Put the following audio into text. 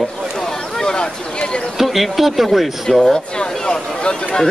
In tutto questo.